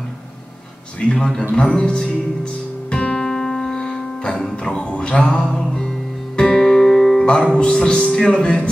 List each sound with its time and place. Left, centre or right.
1.1 s a man's voice: centre
1.5 s music: left